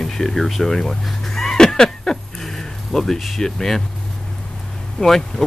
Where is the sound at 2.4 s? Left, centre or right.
Centre.